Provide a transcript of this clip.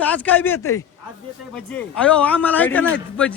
आज काय बेत आहे? आज देत आहे भजे. अयो, आम्हाला आहे का नाही भजी?